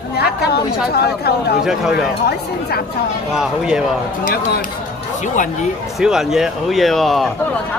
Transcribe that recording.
有一個梅菜扣肉，梅菜扣肉。海鮮雜菜。哇，好嘢喎！仲有一個小雲耳。小雲嘢，好嘢喎！菠蘿炒。